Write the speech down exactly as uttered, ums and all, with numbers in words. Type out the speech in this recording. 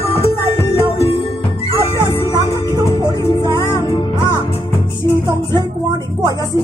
在了伊，后壁是人较恐怖，你毋知影啊？想当初官人我也是。